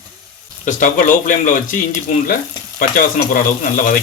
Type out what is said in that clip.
இப்போ ஸ்டவ்வை லோ ஃப்ளேமில் வச்சு இஞ்சி பூண்டில் பச்சை வாசனை போகிற அளவுக்கு நல்லா வதக்கி.